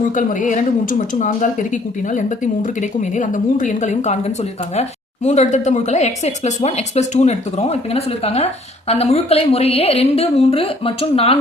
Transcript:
முழுக்கள் முறையை 2, 3 மற்றும் 4ஆல் பெருக்கி கூட்டினால் 83 கிடைக்கும் எனில் அந்த மூன்று எண்களையும் காண்கன்னு சொல்லியிருக்காங்க. மூன்று அடுத்தடுத்த முழுக்களை x, x plus 1, x plus 2ன்னு எடுத்துக்கிறோம். இப்போ என்ன சொல்லியிருக்காங்க? அந்த முழுக்களை முறையே 2, 3 மற்றும் 4.